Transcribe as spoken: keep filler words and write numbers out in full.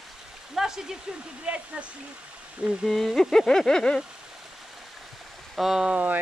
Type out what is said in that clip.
Наши девчонки грязь нашли. Угу. Ой.